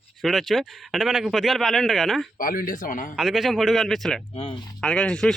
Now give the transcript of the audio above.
చూడొచ్చు. అంటే మనకు పొద్దుగాల పాలు ఉంటాయి కదా? పాలు పిండేస్తామన్నా. అందుకోసం పొడుగు కనిపిస్తలే. అందుకోసం చూసి.